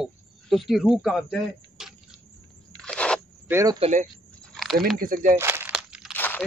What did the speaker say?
तो उसकी रूह कांप जाए, पैरों तले जमीन खिसक जाए।